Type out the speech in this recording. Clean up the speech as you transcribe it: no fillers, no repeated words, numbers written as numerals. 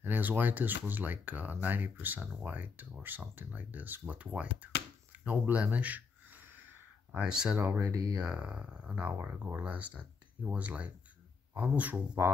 And his whiteness was like 90% white or something like this, but white. No blemish. I said already an hour ago or less that he was like almost robotic.